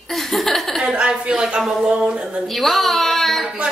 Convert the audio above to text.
And I feel like I'm alone, and then you are.